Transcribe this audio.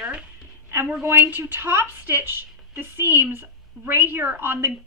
And we're going to top stitch the seams right here on the